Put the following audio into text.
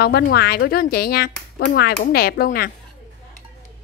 Còn bên ngoài của chú anh chị nha, bên ngoài cũng đẹp luôn nè.